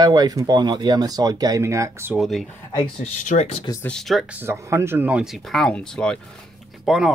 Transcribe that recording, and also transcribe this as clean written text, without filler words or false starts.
Away from buying like the MSI Gaming X or the Asus Strix, because the Strix is £190. Like, buying an